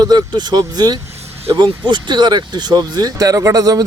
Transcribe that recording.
একটি সবজি এবং পুষ্টিকর একটি সবজি। 13 কাঠা জমি।